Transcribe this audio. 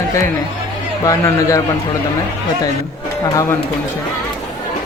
કરીને બહારનો નજારો પણ થોડો તમને બતાવી દઉં. આ હવન કુંડ છે.